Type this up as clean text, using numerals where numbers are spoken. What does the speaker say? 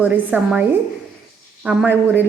ఒరిస్సా అమ్మాయి ఊరు.